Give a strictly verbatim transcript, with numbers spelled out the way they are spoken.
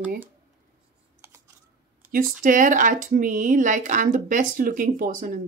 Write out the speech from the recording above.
You stare at me like I'm the best looking person in.